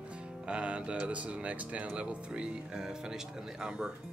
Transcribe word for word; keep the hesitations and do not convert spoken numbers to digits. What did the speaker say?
And uh, this is an X ten level three, uh, finished in the amber.